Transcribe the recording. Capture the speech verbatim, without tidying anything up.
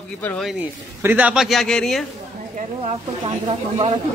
Keeper हो ही नहीं है। फरीदा आपा क्या कह रही हैं? मैं कह रही हूँ आपको चांद रात मुबारक।